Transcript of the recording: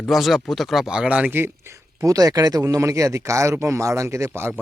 అడ్వాన్స్గా పూత క్రాప్ ఆగడానికి, పూత ఎక్కడైతే ఉందో మనకి అది కాయ రూపం మారడానికి అయితే బాగా.